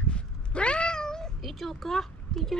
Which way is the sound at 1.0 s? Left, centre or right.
Left.